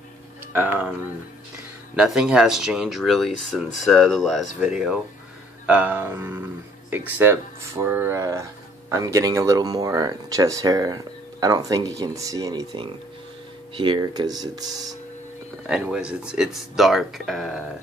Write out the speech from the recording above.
Nothing has changed really since the last video, except for I'm getting a little more chest hair. I don't think you can see anything here because it's, anyways, it's dark.